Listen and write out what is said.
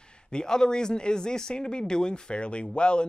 The other reason is these seem to be doing fairly well in